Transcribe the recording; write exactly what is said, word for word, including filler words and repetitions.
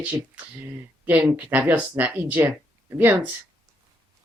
Piękna wiosna idzie, więc.